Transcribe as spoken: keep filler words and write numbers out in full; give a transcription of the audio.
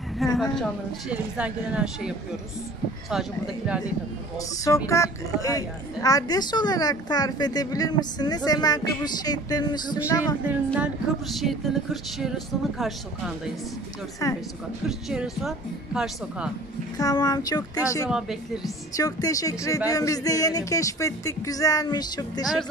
Sokak canlarımız için elimizden gelen her şeyi yapıyoruz. Sadece buradakiler değil tabii. Burada olduğu için Sokak benim burada her e, yerde. adres olarak tarif edebilir misiniz? Tabii. Hemen Kıbrıs şehitlerinin Kıbrıs üstünde ama. şehitlerinden, Kıbrıs şehitlerinin Kırçiçeği Restoran'ın karşı sokağındayız. dört yüz yirmi beş sokak. Kırçiçeği Restoran karşı sokağı. Tamam, çok teşekkür Her zaman bekleriz. Çok teşekkür Teşekkür- ben ediyorum. Biz de yeni teşekkür ederim. keşfettik. Güzelmiş. Çok teşekkür.